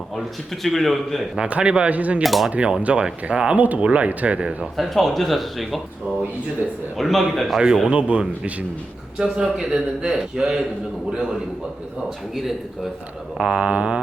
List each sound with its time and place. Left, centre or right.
0.2 s speech: centre
1.4 s speech: right
2.2 s speech: centre
2.5 s speech: right
3.6 s speech: right
4.6 s speech: centre
6.9 s speech: centre
7.9 s speech: right
9.1 s a man's voice: centre
12.3 s speech: centre
13.3 s speech: centre